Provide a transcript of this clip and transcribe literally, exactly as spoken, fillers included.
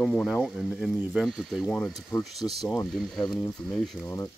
Someone out, and in the event that they wanted to purchase this saw and didn't have any information on it,